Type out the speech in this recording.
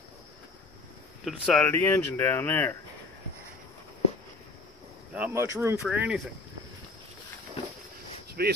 To the side of the engine down there. Not much room for anything. So